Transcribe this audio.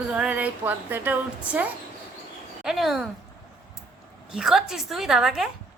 ঘরের এই পর্দাটা উঠছে। এনু, কি করছিস তুই দাদাকে?